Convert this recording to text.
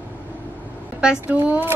Lepas tu.